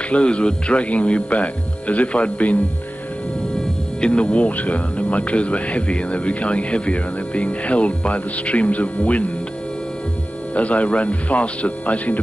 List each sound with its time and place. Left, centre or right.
0.1 s speech: left
4.0 s speech: left
10.5 s speech: left